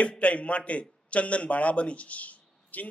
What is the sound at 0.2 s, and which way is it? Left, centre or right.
A man's voice, left.